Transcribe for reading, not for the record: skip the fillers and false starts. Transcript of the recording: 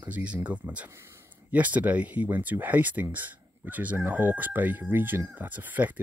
Because he's in government. Yesterday he went to Hastings, which is in the Hawkesbay region that's affected